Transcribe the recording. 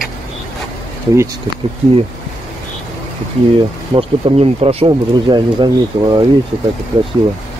Видите, какие, может, кто-то мимо прошел бы, друзья, не заметил, а видите, как это красиво.